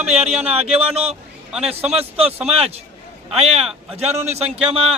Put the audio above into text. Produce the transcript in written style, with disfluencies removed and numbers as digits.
એરિયાના આગેવાનો અને સમસ્ત સમાજ અહીંયા હજારોની સંખ્યામાં.